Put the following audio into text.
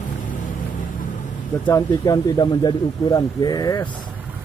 Kecantikan tidak menjadi ukuran, guys.